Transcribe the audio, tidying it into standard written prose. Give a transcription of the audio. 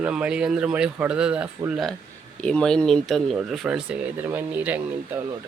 ಮಳೆ ಅಂದ್ರೆ ಮಳೆ ಹೊಡೆದದ ಫುಲ್ಲ. ಈ ಮಳೆ ನಿಂತದ ನೋಡ್ರಿ ಫ್ರೆಂಡ್ಸ್. ಈಗ ಇದ್ರ ಮೇಲೆ ನೀರು ಹೆಂಗೆ ನಿಂತಾವ ನೋಡ್ರಿ.